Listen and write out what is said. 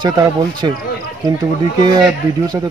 তারা বলছে, কিন্তু ওদিকে বিডিওর সাথে।